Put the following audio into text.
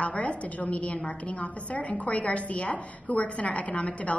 Alvarez, Digital Media and Marketing Officer, and Corey Garcia, who works in our Economic Development.